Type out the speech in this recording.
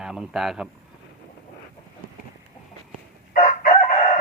เบิ่งตาครับ